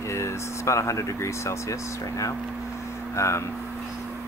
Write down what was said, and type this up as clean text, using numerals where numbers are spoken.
Is about 100 degrees Celsius right now.